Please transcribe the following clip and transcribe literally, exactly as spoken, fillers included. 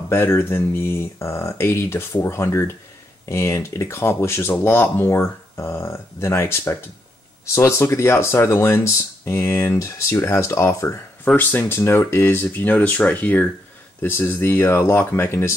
Better than the uh, eighty to four hundred, and it accomplishes a lot more uh, than I expected. So let's look at the outside of the lens and see what it has to offer. First thing to note is, if you notice right here, this is the uh, lock mechanism.